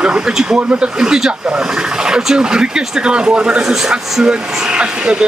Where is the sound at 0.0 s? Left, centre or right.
Centre.